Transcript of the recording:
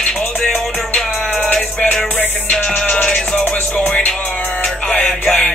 All day on the rise, better recognize. Always going hard, I ain't playing.